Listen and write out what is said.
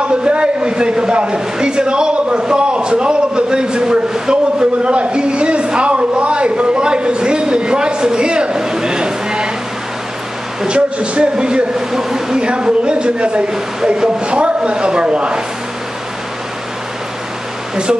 The day we think about Him. He's in all of our thoughts and all of the things that we're going through in our life. He is our life. Our life is hidden in Christ and Him. Amen. The church, instead, we have religion as a compartment of our life. And so